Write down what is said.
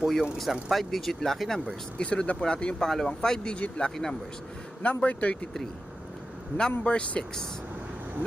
Po yung isang 5-digit lucky numbers. Isunod na po natin yung pangalawang 5-digit lucky numbers. Number 33, number 6,